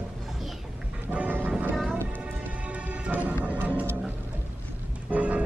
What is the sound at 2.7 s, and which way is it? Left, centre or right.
Music, right.